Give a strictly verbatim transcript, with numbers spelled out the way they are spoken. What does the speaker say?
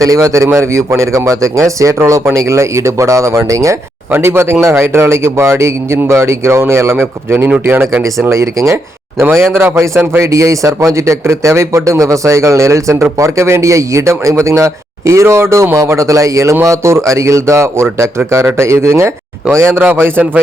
தெளிவாக தெரியுமா ரிவ்யூ பண்ணியிருக்கேன், பார்த்துக்குங்க. சேற்றோளவு பணிகளில் ஈடுபடாத வண்டிங்க. வண்டி பார்த்தீங்கன்னா hydraulic body, engine body, ground எல்லாமே ஜெனியூனிட்டியான கண்டிஷனில் இருக்குங்க. இந்த Mahindra five seven five D I Sarpanch tractor தேவைப்படும் விவசாயிகள் நேரில் சென்று பார்க்க வேண்டிய இடம் அப்படின்னு பார்த்தீங்கன்னா, ஈரோடு மாவட்டத்தில் எழுமாத்தூர் அருகில் தான் ஒரு டிராக்டர் கரெக்டாக இருக்குதுங்க. Mahindra five seven five.